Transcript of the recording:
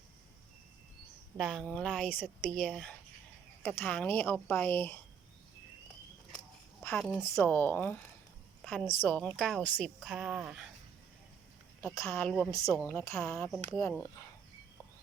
ด่างลายสเตีย กระถางนี้เอาไป1,200 1,290ค่ะ ราคารวมส่งนะคะเพื่อนๆ